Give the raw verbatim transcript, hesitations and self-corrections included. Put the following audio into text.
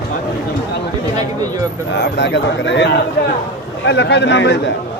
આપણે આગળ તો કરે. લખાય.